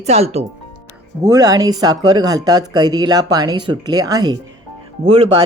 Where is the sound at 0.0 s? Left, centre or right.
Right.